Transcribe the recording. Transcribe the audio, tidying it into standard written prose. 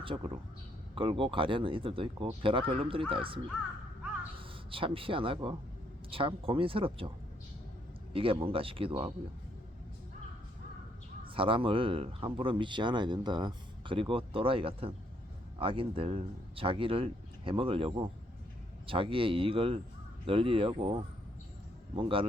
쪽으로 끌고 가려는 이들도 있고 별의별 놈들이 다 있습니다. 참 희한하고 참 고민스럽죠. 이게 뭔가 싶기도 하고요. 사람을 함부로 믿지 않아야 된다. 그리고 또라이 같은 악인들, 자기를 해먹으려고 자기의 이익을 늘리려고 뭔가를.